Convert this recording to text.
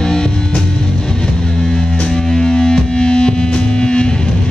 (no speech)